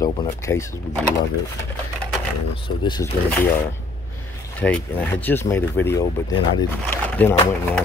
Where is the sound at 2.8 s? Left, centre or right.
Centre.